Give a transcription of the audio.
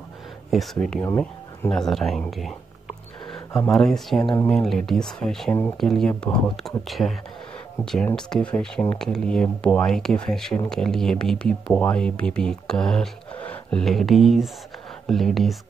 इस वीडियो में नज़र आएंगे। हमारे इस चैनल में लेडीज़ फैशन के लिए बहुत कुछ है, जेंट्स के फैशन के लिए, बॉय के फैशन के लिए, baby boy, baby girl, ladies।